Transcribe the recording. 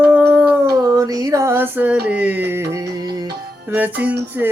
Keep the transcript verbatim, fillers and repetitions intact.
నిరాశలే రచించే.